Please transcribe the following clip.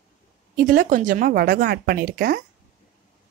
இதில் கொஞ்சமாக வடகம் ஆட் பண்ணியிருக்கேன்.